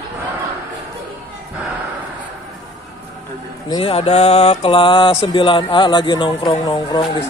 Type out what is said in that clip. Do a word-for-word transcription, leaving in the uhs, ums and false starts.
Ini ada kelas sembilan A lagi nongkrong-nongkrong di